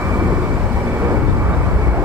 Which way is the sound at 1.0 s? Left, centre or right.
Right.